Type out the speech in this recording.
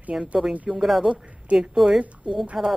121 grados, que esto es un